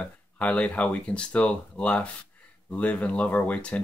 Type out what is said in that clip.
Highlight how we can still laugh, live, and love our way to